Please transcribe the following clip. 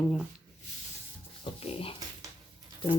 Inyo. Okay.